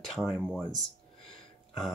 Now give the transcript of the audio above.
time was.